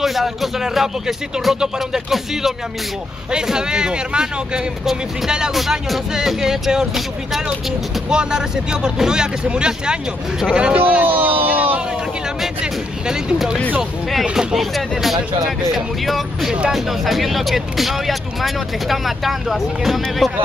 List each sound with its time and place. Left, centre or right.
0.0 s speech: centre
2.0 s speech: centre
3.3 s speech: centre
5.5 s speech: centre
6.1 s music: centre
8.1 s speech: centre
10.8 s speech: right
11.1 s a sound: right
14.3 s music: centre
14.6 s speech: centre